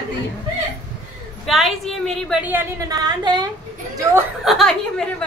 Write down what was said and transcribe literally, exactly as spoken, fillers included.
Guys ये मेरी बड़ी वाली ननांद है जो ये मेरे।